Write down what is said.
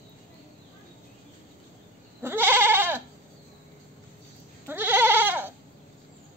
(no speech)